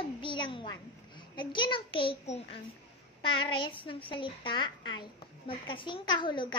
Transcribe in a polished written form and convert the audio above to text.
Bilang 1. Lagyan ng K kung ang pares ng salita ay magkasing kahulugan.